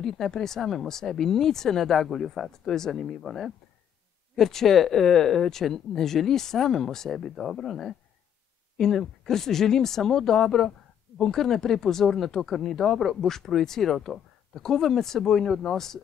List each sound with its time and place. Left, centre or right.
0.0 s speech: centre